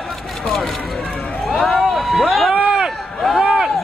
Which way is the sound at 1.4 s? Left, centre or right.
Centre.